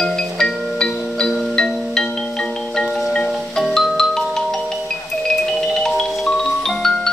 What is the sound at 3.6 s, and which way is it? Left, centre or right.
Marimba, centre.